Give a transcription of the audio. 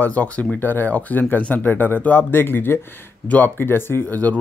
Pulse oximeter है, oxygen concentrator है। तो आप देख लीजिए जो आपकी जैसी ज़रूरत।